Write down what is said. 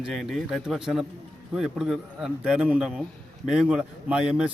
చేయండి. రైతు పక్షాన ఎప్పుడు ధైర్యం ఉండము. మేము కూడా మా ఎంఎస్.